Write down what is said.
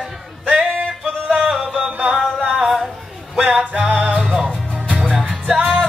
Lay for the love of my life. When I die alone, when I die.